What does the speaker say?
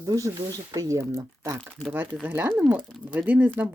Дуже-дуже приємно. Так, давайте заглянемо в один із наборів.